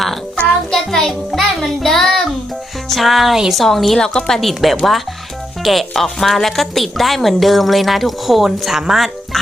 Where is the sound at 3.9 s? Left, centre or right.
Centre.